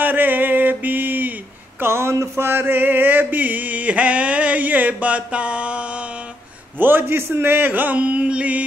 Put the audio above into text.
फरेबी, कौन फरेबी है ये बता, वो जिसने गम ली।